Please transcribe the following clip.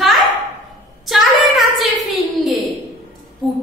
চালে নাচে ফিঙ্গে।